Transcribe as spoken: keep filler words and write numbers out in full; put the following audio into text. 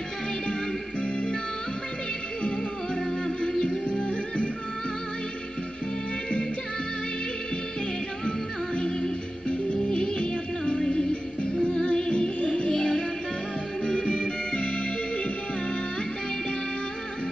ใจดำน้องไม่มีคู่รำยืนคอยเห็นใจ น้องหน่อย พี่อย่าปล่อย ให้ ระกำ พี่จ๋าใจดำ